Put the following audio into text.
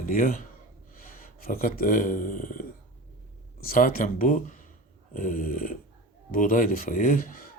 Fakat zaten bu buğday lifayı.